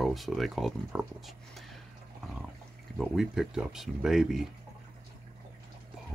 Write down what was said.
So they called them purples. But we picked up some baby.